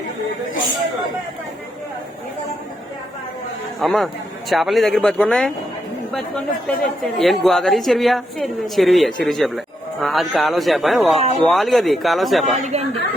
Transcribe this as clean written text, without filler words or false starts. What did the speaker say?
అమ్మా చేపలు నీ దగ్గర బతుకున్నాయి? ఏంటి గోదావరి చెరువియా? చెరువియా, చెరువు చేపలే. అది కాలువ చేప, వాలుగా అది కాలువ చేప.